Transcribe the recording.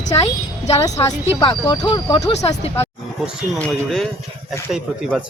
চাই যারা শাস্তি পাক, কঠোর কঠোর শাস্তি পাক। পশ্চিমবঙ্গ জুড়ে একটাই প্রতিবাদ।